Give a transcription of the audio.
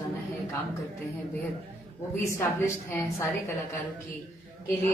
है, काम करते हैं, बेहद वो भी इस्टेब्लिश्ड हैं सारे कलाकारों के लिए।